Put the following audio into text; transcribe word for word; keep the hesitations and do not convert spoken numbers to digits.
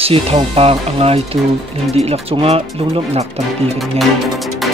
Thawngpang a ngaitu nan dihlak cungah lunglawmhnak tampi kan ngei.